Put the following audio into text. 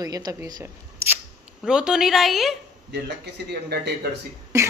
ये तभी से रो तो नहीं रहा ये? ये लग के सीधी अंडरटेकर सी।